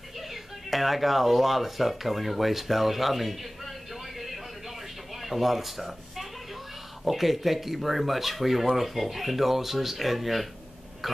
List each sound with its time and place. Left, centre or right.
0.3 s speech: centre
5.2 s speech: centre